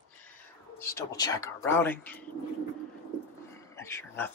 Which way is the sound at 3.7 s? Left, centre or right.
Centre.